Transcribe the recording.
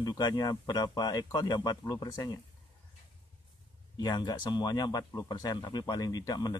Indukannya berapa ekor ya 40%-nya. Ya enggak semuanya 40%, tapi paling tidak.